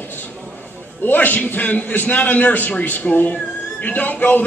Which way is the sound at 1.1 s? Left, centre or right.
Left.